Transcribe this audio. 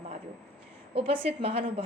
આવ્યું. ઉપસ્થિત મહાનુભાવ.